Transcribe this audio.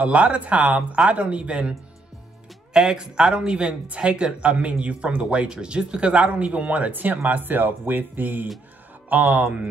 A lot of times I don't even ask, I don't even take a menu from the waitress just because I don't even want to tempt myself with the